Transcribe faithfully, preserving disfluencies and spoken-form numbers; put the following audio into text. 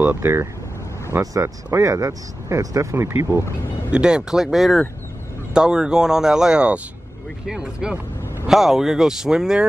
Up there. Unless that's, oh yeah, that's, yeah, it's definitely people. You damn clickbaiter. Thought we were going on that lighthouse. We can, let's go. How? We're gonna go swim there?